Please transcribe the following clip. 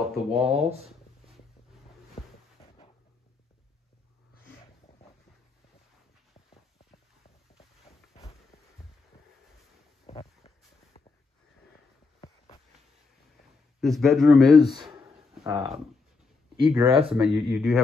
Up the walls. This bedroom is egress. I mean, you do have